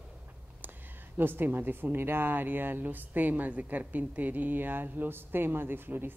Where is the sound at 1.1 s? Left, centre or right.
Right.